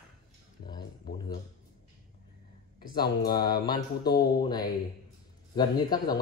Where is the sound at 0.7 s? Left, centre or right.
Centre.